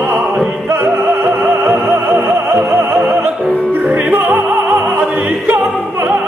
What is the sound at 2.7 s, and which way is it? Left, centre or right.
Opera, right.